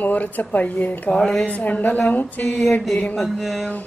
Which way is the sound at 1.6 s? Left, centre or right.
Left.